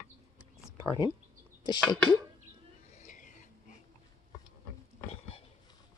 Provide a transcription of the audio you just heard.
Pardon the shaking.